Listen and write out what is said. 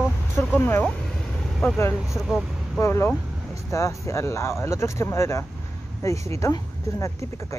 Surco Nuevo, porque el Surco Pueblo está hacia el lado, el otro extremo del distrito. Esta es una típica calle.